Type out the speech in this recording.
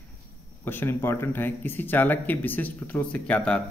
Question important है, किसी चालक के विशिष्ट प्रतिरोध से क्या तात्पर्य?